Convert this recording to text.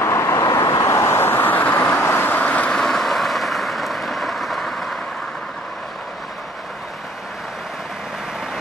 (no speech)